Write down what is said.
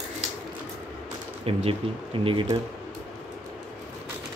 MGP indicator.